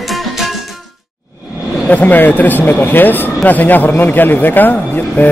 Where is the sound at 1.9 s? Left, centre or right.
Left.